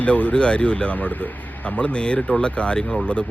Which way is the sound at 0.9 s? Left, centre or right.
Left.